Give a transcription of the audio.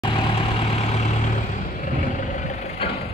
(no speech)